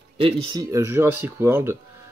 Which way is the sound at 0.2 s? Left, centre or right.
Right.